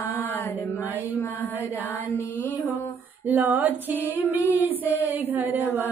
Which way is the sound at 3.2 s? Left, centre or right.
Right.